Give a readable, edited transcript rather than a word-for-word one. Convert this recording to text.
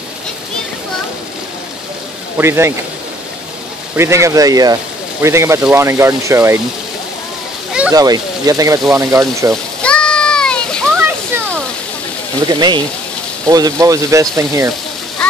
It's beautiful. What do you think? What do you think of the? What do you think about the Lawn and Garden Show, Aiden? Zoe, what do you think about the Lawn and Garden Show? Good! Awesome! And look at me. What was the best thing here?